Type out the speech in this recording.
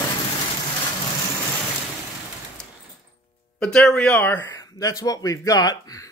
But there we are. That's what we've got.